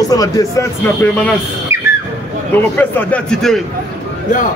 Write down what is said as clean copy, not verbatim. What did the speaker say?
Osala descente na permanence, tokopesa date te.